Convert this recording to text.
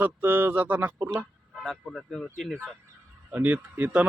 जाता नागपूरला? नागपूरला 3 दिवसात. आणि येताना?